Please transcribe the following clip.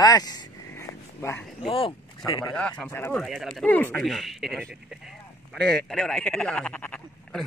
As. Bah, oh. Salam baraya, salam salam baraya, salam salam. Kade. Kade orai. Iya.